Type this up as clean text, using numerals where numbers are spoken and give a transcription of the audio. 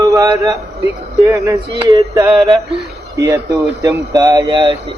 વારા દીખતે નસીએ તારા, એ તો ચમકાયા છે.